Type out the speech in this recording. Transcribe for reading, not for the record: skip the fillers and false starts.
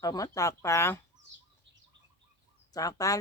เอามาตากปลา ตากปลา